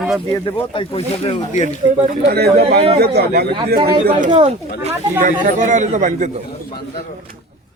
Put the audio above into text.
আমরা দিয়ে দেবো, তাই পয়সা দিয়ে দিতে। আরে এটা বানতে দাও, বালি দিয়ে বানতে দাও। ব্যবসা করার এটা বানতে দাও।